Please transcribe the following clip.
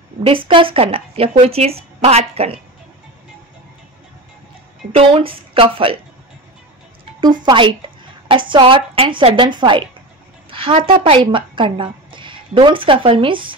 Discuss करना या कोई चीज़ बात करना। Don't scuffle, to fight, a short and sudden fight, हाथापाई करना। Don't scuffle means